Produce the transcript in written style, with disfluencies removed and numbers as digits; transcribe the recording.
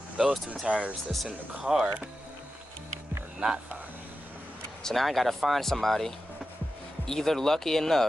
Those two tires that's in the car are not fine. So now I got to find somebody either lucky enough.